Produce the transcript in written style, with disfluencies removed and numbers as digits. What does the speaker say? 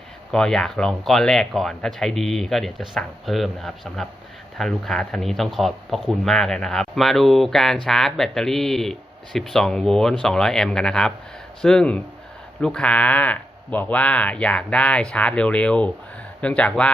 ก็อยากลองก้อนแรกก่อน ถ้าใช้ดีก็เดี๋ยวจะสั่งเพิ่มนะครับสำหรับท่านลูกค้าท่านนี้ต้องขอบพระคุณมากเลยนะครับ มาดูการชาร์จแบตเตอรี่ 12 โวลต์ 200 แอมป์กันนะครับ ซึ่ง ลูกค้า บอกว่าอยากได้ชาร์จเร็วๆ เนื่องจากว่า